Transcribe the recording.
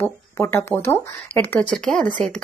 போட்டால் போதும். எடுத்து வச்சுருக்கேன், அதை சேர்த்துக்கலாம்.